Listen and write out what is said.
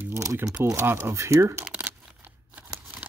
What we can pull out of here.